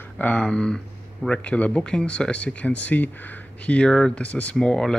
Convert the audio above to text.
Regular booking. So as you can see here, this is more or